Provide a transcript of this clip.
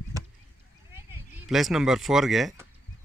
Place number 4ಗೆ.